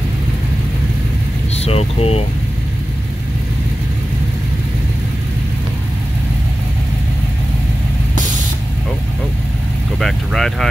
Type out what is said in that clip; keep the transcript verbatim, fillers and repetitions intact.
So cool. Oh, oh, go back to ride height.